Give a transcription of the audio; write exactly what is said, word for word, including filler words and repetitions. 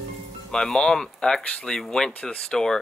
My mom actually went to the store.